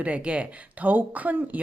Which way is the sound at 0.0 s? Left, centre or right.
Right.